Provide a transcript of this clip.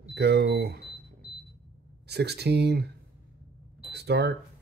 Go 16, start.